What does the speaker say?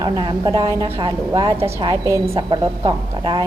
เอาน้ำก็ได้นะคะ หรือว่าจะใช้เป็นสับปะรดกล่องก็ได้